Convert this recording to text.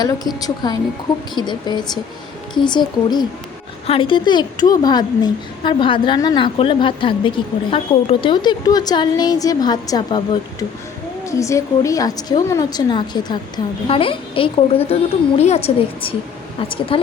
গেল, কিচ্ছু খাইনি, খুব খিদে পেয়েছে, কী যে করি। হাঁড়িতে তো একটুও ভাত নেই, আর ভাত রান্না না করলে ভাত থাকবে কি করে? আর কৌটোতেও তো একটুও চাল নেই যে ভাত চাপাবো একটু। কী যে করি, আজকেও মনে হচ্ছে না খেয়ে থাকতে হবে। আরে এই কৌটোতে তো দুটো মুড়ি আছে দেখছি, আজকে তাহলে।